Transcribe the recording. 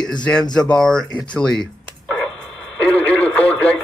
Zanzibar, Italy. Kilo Juliet 4 Yankee.